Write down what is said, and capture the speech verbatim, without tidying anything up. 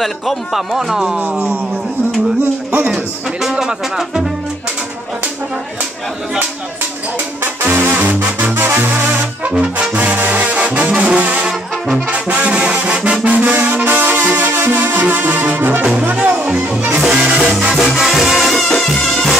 El compa Mono. Vámonos. Mi lindo Mazatlán.